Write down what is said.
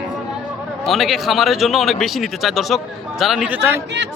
অনেকে খামারের জন্য অনেক বেশি নিতে চায়। দর্শক যারা নিতে চায়।